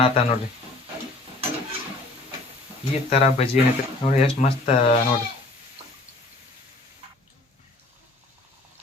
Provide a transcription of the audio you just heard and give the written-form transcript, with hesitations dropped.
ಆತ ನೋಡ್ರಿ. ಈ ಥರ ಬಜ್ಜಿ ಏನೈತೆ ನೋಡಿ, ಎಷ್ಟು ಮಸ್ತ್ ನೋಡ್ರಿ.